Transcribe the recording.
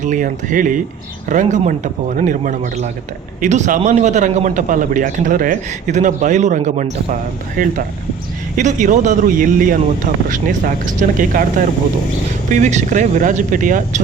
ಇರಲಿ ಅಂತ ಹೇಳಿ ರಂಗಮಂಟಪವನ್ನು ನಿರ್ಮಾಣ ಮಾಡಲಾಗುತ್ತೆ. ಇದು ಸಾಮಾನ್ಯವಾದ ರಂಗಮಂಟಪ ಅಲ್ಲ ಬಿಡಿ, ಯಾಕೆಂತಂದರೆ ಇದನ್ನು ಬಯಲು ರಂಗಮಂಟಪ ಅಂತ ಹೇಳ್ತಾರೆ. ಇದು ಇರೋದಾದರೂ ಎಲ್ಲಿ ಅನ್ನುವಂಥ ಪ್ರಶ್ನೆ ಸಾಕಷ್ಟು ಜನಕ್ಕೆ ಕಾಡ್ತಾ ಇರಬಹುದು. ಪ್ರಿಯ ವೀಕ್ಷಕರೇ, ವಿರಾಜಪೇಟೆಯ